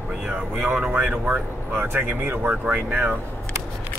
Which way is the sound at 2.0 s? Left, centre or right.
Right.